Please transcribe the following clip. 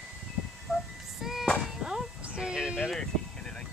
Oopsie. Oopsie. Hit it better if you hit it like.